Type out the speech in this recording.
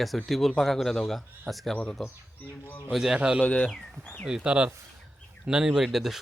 আছে, ওই টিউবওয়েল পাকা করে দাও গা আজকে আপাতত। ওই যে এটা হলো যে ওই তারার নানির বাড়িটা।